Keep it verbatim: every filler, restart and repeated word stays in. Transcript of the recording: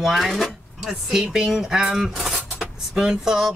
One heaping um, spoonful.